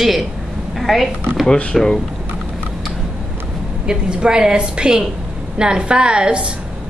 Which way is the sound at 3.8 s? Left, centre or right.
Centre.